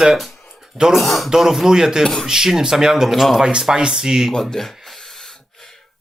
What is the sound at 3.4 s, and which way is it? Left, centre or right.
Speech, right.